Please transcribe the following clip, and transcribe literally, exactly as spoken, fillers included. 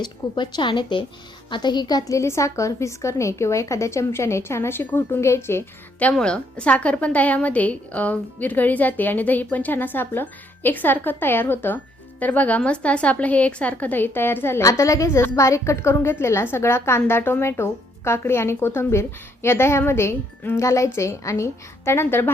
खूपच छान येते. आता ही घातलेली साखर व्हिस्करने किंवा एखाद्या चमच्याने छान अशी घोटून घ्यायची, त्यामुळं साखर पण दह्यामध्ये विरघळली जाते आणि दही पण छान असं आपलं एकसारखं तयार होतं. तर बघा, मस्त असं आपलं हे एकसारखं दही तयार झालं. आता लगेचच बारीक कट करून घेतलेला सगळा कांदा, टोमॅटो, काकडी आणि कोथिंबीर या दह्यामध्ये घालायचे आणि त्यानंतर.